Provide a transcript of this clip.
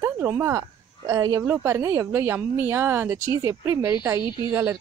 ரொம்ப எவ்வளோ பாருங்கள், எவ்வளோ யம்மியாக அந்த சீஸ் எப்படி மெல்ட் ஆகி பீஸாவில்.